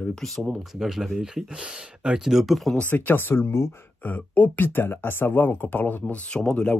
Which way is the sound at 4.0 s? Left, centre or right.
Centre.